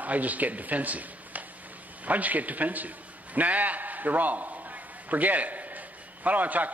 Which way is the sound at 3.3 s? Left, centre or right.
Right.